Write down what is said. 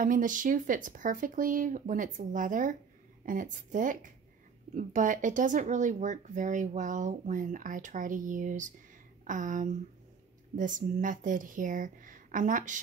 I mean, the shoe fits perfectly when it's leather and it's thick, but it doesn't really work very well when I try to use this method here. I'm not sure.